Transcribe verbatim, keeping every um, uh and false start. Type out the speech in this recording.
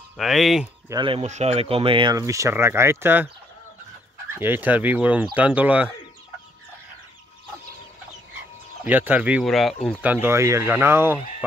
Ahí, ya le hemos dado de comer a la bicharraca esta. Y ahí está el víbora untándola. Ya está el víbora untando ahí el ganado.